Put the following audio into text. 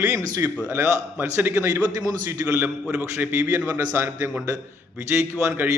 Clean sweep, അല്ല മത്സരിക്കുന്ന 23 സീറ്റുകളിലും ഒരുപക്ഷെ PV അൻവറിന്റെ സാന്നിധ്യം കൊണ്ട് വിജയിക്കുവാൻ കഴിയും.